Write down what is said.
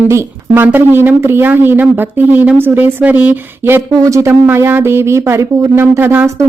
మంత్రహీనం క్రియాహీనం భక్తిహీనం సురేశ్వరి యత్పూజితం మయా దేవి పరిపూర్ణం తథాస్తు.